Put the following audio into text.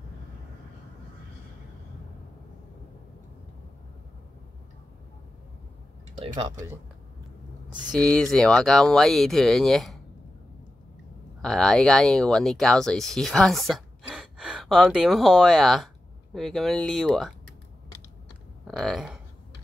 懟翻入去先。黐線，話咁鬼易斷嘅，係啦！依家要搵啲膠水黐翻身，我諗點開啊？你咁樣撩啊？唉。